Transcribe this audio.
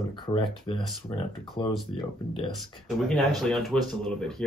To correct this, we're gonna have to close the open disc. So we can actually untwist a little bit here.